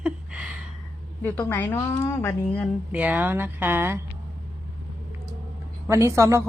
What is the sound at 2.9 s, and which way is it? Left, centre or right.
Speech, centre.